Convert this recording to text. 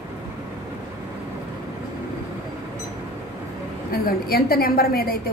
అదిగోండి, ఎంత నెంబర్ మీద అయితే